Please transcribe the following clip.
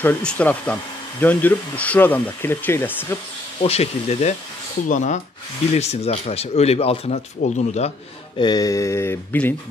Şöyle üst taraftan döndürüp şuradan da kelepçeyle sıkıp o şekilde de kullanabilirsiniz arkadaşlar. Öyle bir alternatif olduğunu da bilin.